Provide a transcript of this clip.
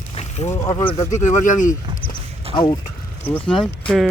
ও অল্প দেখলে বাড়ি আমি আউট, বুঝছ নাই?